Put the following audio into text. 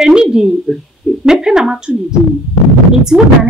Ɛnni din. Mepɛ na mato ne din. Nti wodane.